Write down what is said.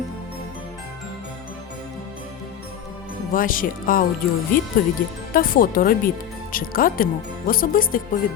Ваші аудіовідповіді та фото робіт чекатиму в особистих повідомленнях.